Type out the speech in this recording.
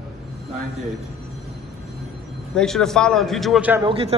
98. Make sure to follow him, future world champion. Okay.